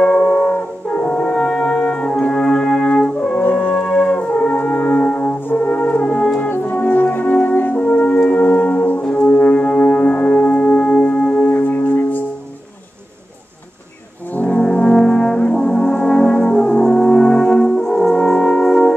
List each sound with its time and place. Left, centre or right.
0.9 s french horn: left
1.3 s brass instrument: centre
3.7 s french horn: centre
4.6 s music: left
5.6 s brass instrument: left
6.5 s french horn: left
8.2 s music: left
8.5 s music: left
11.4 s singing bowl: left
14.5 s brass instrument: centre